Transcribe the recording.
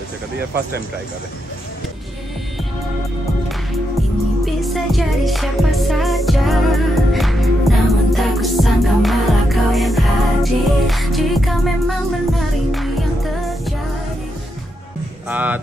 Check करते हैं, first time try कर रहे हैं। Ini bisa jadi siapa saja, namun tak kusangka malah kau yang hadir. Jika memang benar ini yang terjadi.